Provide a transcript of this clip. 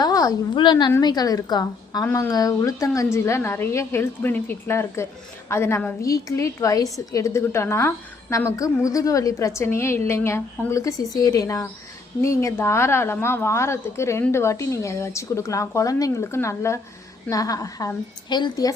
இவ்வளோ நன்மைகள் இருக்கா? ஆமாங்க, உளுத்தங்கஞ்சியில் நிறைய ஹெல்த் பெனிஃபிட்லாம் இருக்குது. அது நம்ம வீக்லி ட்வைஸ் எடுத்துக்கிட்டோன்னா நமக்கு முதுகு வலி பிரச்சனையே இல்லைங்க. உங்களுக்கு சிசேரியனா நீங்கள் தாராளமாக வாரத்துக்கு 2 வாட்டி நீங்கள் அதை வச்சு கொடுக்கலாம். குழந்தைங்களுக்கு நல்ல ஹெல்த்தியாக.